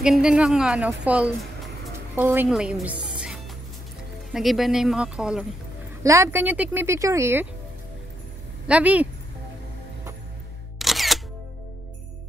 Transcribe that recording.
Ganda ng ano, falling leaves. Nag-iba na yung mga color. Love, can you take me picture here? Lovey!